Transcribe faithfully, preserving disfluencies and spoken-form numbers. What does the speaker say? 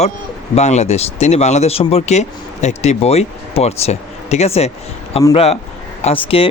Bangladesh. তিনি বাংলাদেশ সম্পর্কে একটি বই পড়ছে। ঠিক আছে, আমরা আজকে।